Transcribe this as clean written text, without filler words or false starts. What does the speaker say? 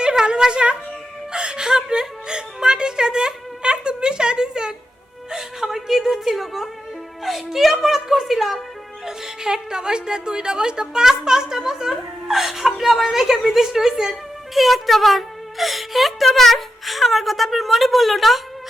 এই ভালোবাসা আপনি মাটির সাথে একদম মিশাই দিছেন। আমার কি দোষ ছিল গো? কি অপরাধ করছিলাম? একটা মাস না, দুইটা মাস না, পাঁচটা বছর আপনি আমার রেখে বিদেশ রয়েছেন। একটা বার, একটা বার আমার কথা আপনার মনে পড়লো না?